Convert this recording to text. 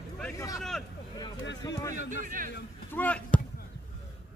Come on.